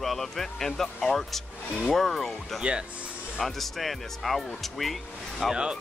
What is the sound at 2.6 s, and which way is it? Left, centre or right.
Speech, centre.